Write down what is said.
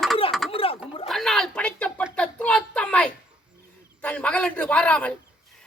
தன்னால் படைக்கப்பட்ட துரோத்தம்மை தன் மகள் என்று வாராமல்.